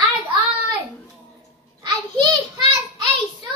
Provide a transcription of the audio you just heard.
And he has a